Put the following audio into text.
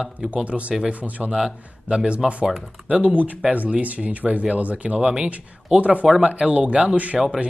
E o Ctrl C vai funcionar da mesma forma. Dando multipass list, a gente vai vê-las aqui novamente. Outra forma é logar no shell para a